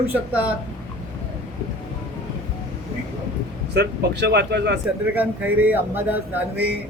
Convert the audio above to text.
शकतात. सर, पक्ष वाचवायचा असेल चंद्रकांत खैरे, अंबादास दानवे.